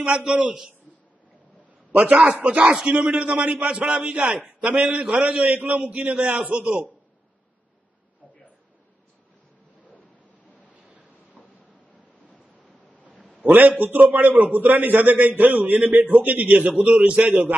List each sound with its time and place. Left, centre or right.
0.0 s a man's voice: right
1.9 s a man's voice: right
2.9 s a man's voice: right
4.0 s a man's voice: right
5.4 s a man's voice: right
13.4 s a man's voice: right